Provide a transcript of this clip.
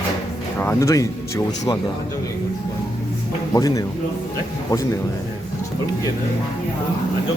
아, 안정적인 직업을 추구한다. 안정적인 걸 추구하는. 멋있네요. 네? 멋있네요. 네. 결국에는 안정.